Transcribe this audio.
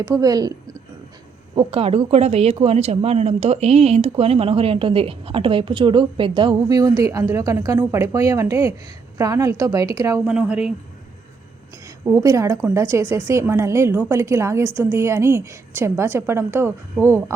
ఒక్క అడుగు కూడా వేయకు అని చెంబ అనడంతో ఏ ఎందుకు అని మనోహరి అంటుంది. అటువైపు చూడు, పెద్ద ఊబి ఉంది, అందులో కనుక నువ్వు పడిపోయావంటే ప్రాణాలతో బయటికి రావు మనోహరి, ఊపిరాడకుండా చేసేసి మనల్ని లోపలికి లాగేస్తుంది అని చెంబా చెప్పడంతో ఓ.